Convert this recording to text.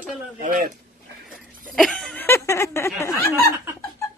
A ver.